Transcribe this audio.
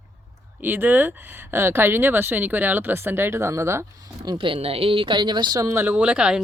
ഇത് കഴിഞ്ഞ വർഷം എനിക്കൊരാൾ പ്രസൻറ്റായിട്ട് തന്നതാണ്. പിന്നെ ഈ കഴിഞ്ഞ വർഷം നല്ലപോലെ കായ.